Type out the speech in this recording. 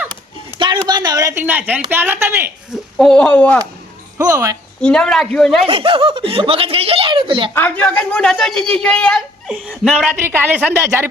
કાળુબા, નવરાત્રી ના 1000 રૂપિયા આલો તમે. ઓહો ઓહો. શું હવે? ઇનામ રાખ્યું ને. મગજ ખાઈ ગયો લે તો લે. આવતી વખત હું નતો જીતી ગયો યાર. નવરાત્રી કાલે સંધ્યા 1000.